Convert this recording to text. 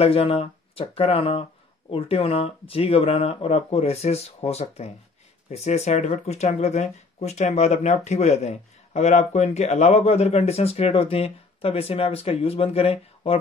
लग जाना, चक्कर आना, उल्टी होना, जी घबराना और आपको रेसेस हो सकते हैं। Races side effect कुछ टाइम के लेते हैं, कुछ टाइम बाद अपने आप ठीक हो जाते हैं। अगर आपको इनके अलावा कोई other conditions create होती हैं तब ऐसे में आप इसका यूज़ बंद करें और।